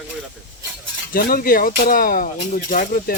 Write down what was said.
ಜನರಿಗೆ ಯಾವ ಥರ ಒಂದು ಜಾಗೃತಿ.